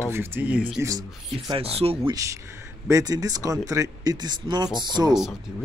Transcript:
to 15 years if I so wish. But in this country, it is not so.